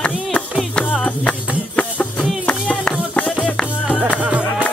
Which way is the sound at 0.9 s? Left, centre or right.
Left.